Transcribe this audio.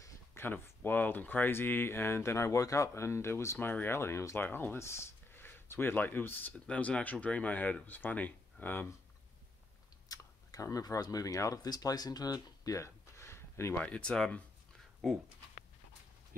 Kind of wild and crazy, and then I woke up and it was my reality. It was like, oh, it's weird. Like, that was an actual dream I had. It was funny. I can't remember if I was moving out of this place into it. Yeah. Anyway, it's, ooh.